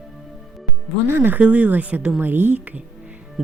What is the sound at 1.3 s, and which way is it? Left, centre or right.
Speech, right.